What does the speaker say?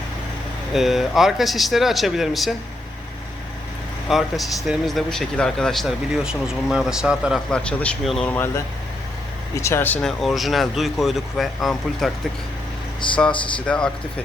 Arka sisleri açabilir misin? Arka sislerimiz de bu şekilde arkadaşlar. Biliyorsunuz bunlar da sağ taraflar çalışmıyor normalde. İçerisine orijinal duy koyduk ve ampul taktık. Sağ sisi de aktif ettik.